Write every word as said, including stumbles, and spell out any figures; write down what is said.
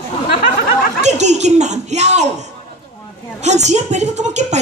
吉吉金兰，晓。汉时啊，白你感觉结拜。